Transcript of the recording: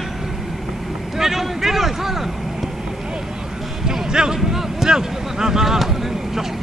Middle, middle. Two, two. Josh.